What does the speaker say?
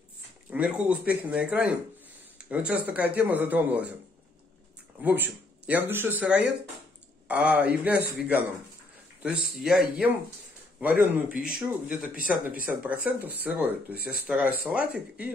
Меркул успехи на экране. И вот сейчас такая тема затронулась. В общем, я в душе сыроед, а являюсь веганом. То есть я ем вареную пищу где-то 50 на 50% сырой. То есть я стараюсь салатик и